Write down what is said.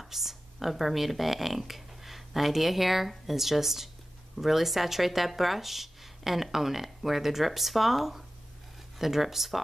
Of Bermuda Bay ink. The idea here is just really saturate that brush and own it. Where the drips fall, the drips fall.